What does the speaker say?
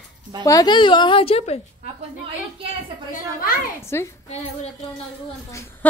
¿Para qué digo? Ajá, Chepe. Ah, pues no, ahí quédese, pero ahí se va. Sí. Que seguro trae una grúa entonces.